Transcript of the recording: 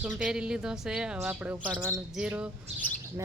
પહેરી લીધો છે. હવે આપણે ઉપાડવાનું જીરું. અને.